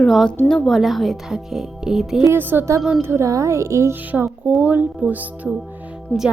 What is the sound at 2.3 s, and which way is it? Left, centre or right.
Speech, right.